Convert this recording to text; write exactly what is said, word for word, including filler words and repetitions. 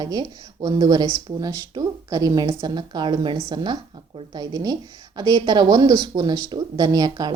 ಹಾಗೆ ಒಂದೂವರೆ ಸ್ಪೂನಷ್ಟು ಕರಿಮೆಣಸನ್ನು, ಕಾಳು ಮೆಣಸನ್ನು ಹಾಕ್ಕೊಳ್ತಾ ಇದ್ದೀನಿ. ಅದೇ ಥರ ಒಂದು ಸ್ಪೂನಷ್ಟು ಧನಿಯಾ ಕಾಳು.